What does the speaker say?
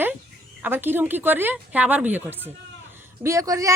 আবার কিরম কি করে হ্যাঁ আবার বিয়ে করছে। বিয়ে করে।